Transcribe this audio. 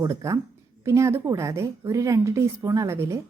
കൊടുക്കാം. പിന്നെ അതുകൂടാതെ ഒരു 2 ടീസ്പൂൺ അളവിൽ